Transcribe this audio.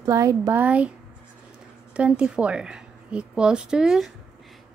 Multiplied by 24 equals to